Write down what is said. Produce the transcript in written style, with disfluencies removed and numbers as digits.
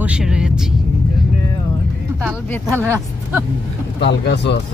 বসে রয়েছি। তাল বেতাল রাস্তা, তাল গাছও আছে।